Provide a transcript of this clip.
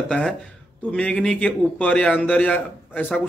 जाता है। तो मेघनी के ऊपर या अंदर या ऐसा कुछ।